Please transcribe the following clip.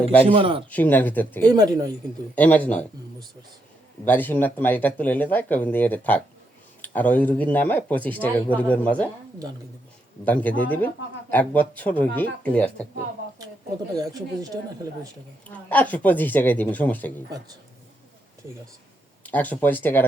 সীমানার। সীমানার ভিতর থেকে। এই মাটি নয় কিন্তু। এই মাটি নয়। বুঝতে পারছি। বাড়ি সীমানার মাটিটা তুলে এলে যায়, কবেন দিয়ে এটা থাক। আর ওই রুগীর নামে 25 টাকা গরিবের মাঝে দানকে দেবো। দানকে দিয়ে দিবেন, এক বছর রোগী ক্লিয়ার থাকবে। কত টাকা? 125 টাকা না খালি 25 টাকা? 125 টাকায় দিবেন, সমস্যা কি? আচ্ছা, ঠিক আছে। 125 টাকা।